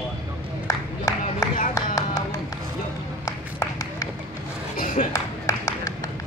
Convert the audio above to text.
Vô đưa cái áo cho Quân. Vô.